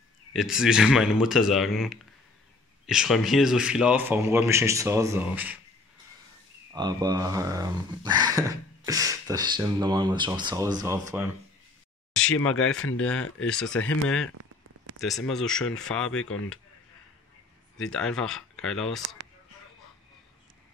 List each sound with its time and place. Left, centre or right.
0.3 s speech: centre
6.7 s speech: centre
12.4 s speech: centre
12.7 s speech: left
13.4 s speech: centre
16.1 s speech: left
17.7 s speech: centre